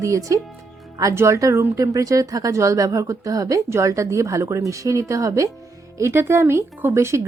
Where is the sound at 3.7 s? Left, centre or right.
Right.